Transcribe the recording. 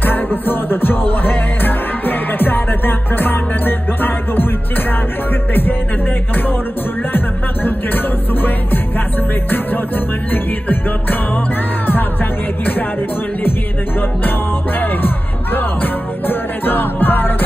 알고서도 좋아해. 걔가 다른 남자 만나는 거 알고 있지 난. 근데 걔는 내가 모른 줄 아는 만큼 걔 순수해. 가슴에 찢어짐을 이기는 건 너, 심장의 기다림을 이기는 건 너. 에이, 너 그래 너 바로.